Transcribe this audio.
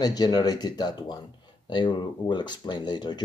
I generated that one. I will explain later.